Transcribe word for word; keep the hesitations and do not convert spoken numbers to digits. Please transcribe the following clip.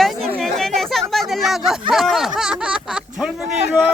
회원님 내년에 상 받으려고. 젊은이 이리 와.